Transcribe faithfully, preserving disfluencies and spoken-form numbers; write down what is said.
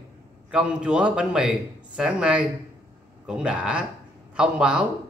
Công chúa bánh mì sáng nay cũng đã thông báo.